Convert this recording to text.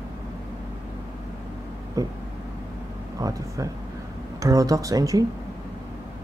Artifact Paradox Engine.